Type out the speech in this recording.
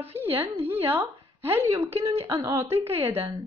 حرفيا هي: هل يمكنني أن أعطيك يدا؟